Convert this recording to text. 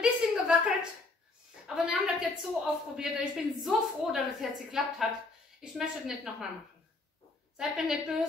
Bisschen gewackelt, aber wir haben das jetzt so oft probiert und ich bin so froh, dass es jetzt geklappt hat. Ich möchte es nicht nochmal machen. Seid mir nicht böse.